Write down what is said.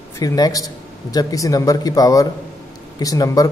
फिर नेक्स्ट, जब किसी नंबर की पावर किसी नंबर।